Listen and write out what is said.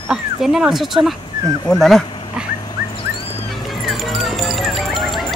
Ces nej los tsuag tsuag no. Ua ntawd na.